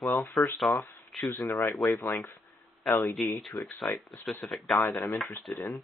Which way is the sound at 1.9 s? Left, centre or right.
Left.